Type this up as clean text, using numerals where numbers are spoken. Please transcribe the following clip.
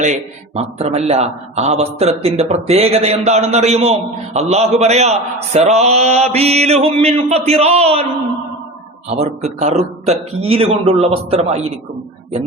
മാത്രമല്ല, ആ വസ്ത്രത്തിന്റെ പ്രത്യേകത എന്താണെന്നറിയുമോ? അള്ളാഹു പറയാ, സറാബീലുഹും മിൻ ഖതിറാൻ, അവർക്ക് കറുത്ത കീല് കൊണ്ടുള്ള വസ്ത്രമായിരിക്കും.